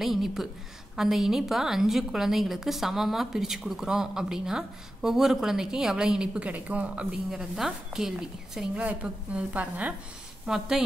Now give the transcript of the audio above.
இனிப்பு. அந்த இனிப்பை 5 குழந்தைகளுக்கு சமமாக பிரித்து கொடுக்குறோம் அப்படின்னா ஒவ்வொரு குழந்தைக்கும் எவ்வளோ இனிப்பு கிடைக்கும் அப்படிங்கிறது தான் கேள்வி. சரிங்களா? இப்போ பாருங்கள், மொத்த